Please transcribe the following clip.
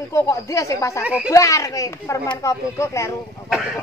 Iku kok dia sing pas aku bar kowe permen kopiku kleru.